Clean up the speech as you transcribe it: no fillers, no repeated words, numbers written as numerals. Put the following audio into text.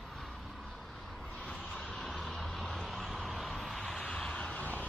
(no speech)